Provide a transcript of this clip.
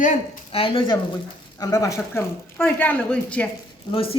I লই যাবো কই, আমরা বাসাত খামু। হয়, এটা আনবো ইচ্ছা লইছি।